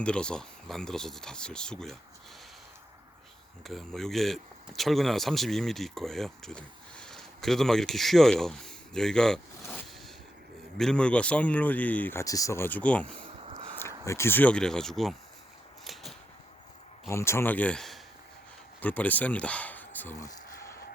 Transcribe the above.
만들어서도 다 쓰고요. 그러니까 뭐 요게 철근이 32mm 거예요. 저희들. 그래도 막 이렇게 휘어요. 여기가 밀물과 썰물이 같이 써가지고 기수역이래 가지고 엄청나게 물빨이 셉니다. 그래서.